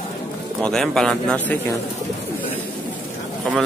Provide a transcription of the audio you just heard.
Moda ham baland narsa ekan.